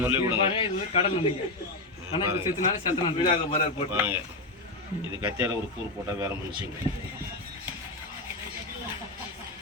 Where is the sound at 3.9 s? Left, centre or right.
Centre.